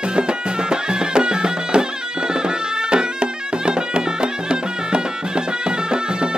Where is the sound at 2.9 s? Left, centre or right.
Right.